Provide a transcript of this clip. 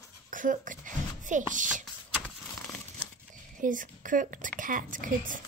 Crooked fish. His crooked cat could.